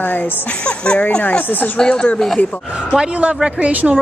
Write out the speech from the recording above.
Nice. Very nice. This is real Derby, people. Why do you love recreational